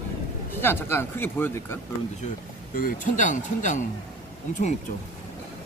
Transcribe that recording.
시장 잠깐 크게 보여드릴까요? 여러분들 저 여기 천장 엄청 높죠?